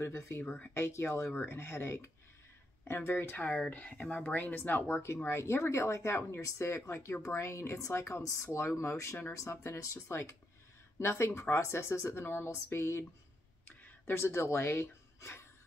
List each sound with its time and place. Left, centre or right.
0.0 s speech: left
3.7 s speech: left
4.8 s speech: left
12.7 s speech: left
14.1 s speech: left